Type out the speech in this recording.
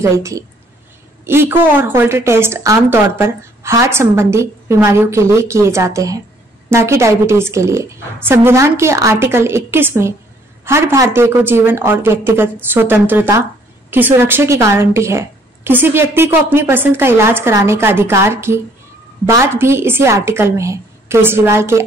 गई थी। इको और होल्टर टेस्ट आमतौर पर हार्ट संबंधी बीमारियों के लिए किए जाते हैं, न कि डायबिटीज के लिए। संविधान के आर्टिकल 21 में हर भारतीय को जीवन और व्यक्तिगत स्वतंत्रता की सुरक्षा की गारंटी है। किसी व्यक्ति को अपनी पसंद का इलाज कराने का अधिकार की बात भी इसी आर्टिकल में है। केजरीवाल के।